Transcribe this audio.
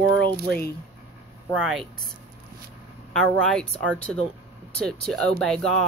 Worldly rights. Our rights are to obey God.